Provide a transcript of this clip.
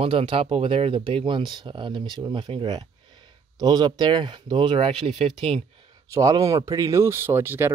Ones on top over there, the big ones, let me see where my finger at. Those up there, those are actually 15. So all of them are pretty loose, so I just got to